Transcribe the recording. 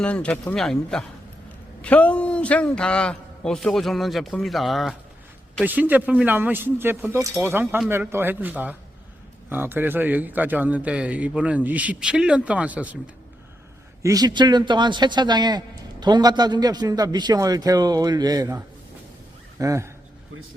제품이 아닙니다. 평생 다 못 쓰고 죽는 제품이다. 또 신제품이 나오면 신제품도 보상 판매를 또 해준다. 그래서 여기까지 왔는데 이분은 27년 동안 썼습니다. 27년 동안 세차장에 돈 갖다 준 게 없습니다. 미션 오일, 대어 오일 외에는. 예.